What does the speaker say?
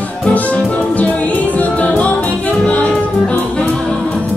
Mexe com juízo do homem que vai trabalhar.